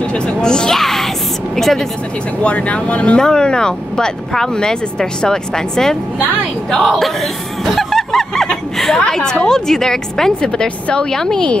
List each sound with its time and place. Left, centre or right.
0.0 s a sound: centre
1.6 s speech: centre
2.4 s speech: left; by 5.9 s centre
6.7 s a sound: centre
8.7 s chatter: centre
9.1 s speech: centre
10.5 s speech: centre